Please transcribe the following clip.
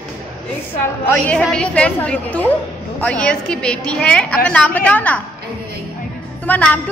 और ये है मेरी फ्रेंड रितु और ये उसकी बेटी है। अपना नाम बताओ ना, तुम्हारा नाम?